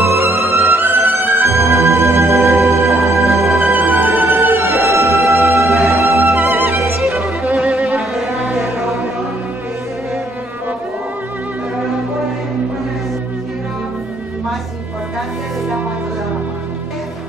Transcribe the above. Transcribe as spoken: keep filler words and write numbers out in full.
Más importante le daba toda la mano.